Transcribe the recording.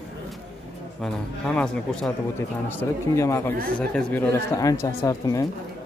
Mana hammasini ko'rsatib o'tay, tanishtirib, kimga ma'qul kelsa, заказ beraverasizlar, ancha assortiment.